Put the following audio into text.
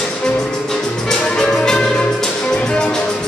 And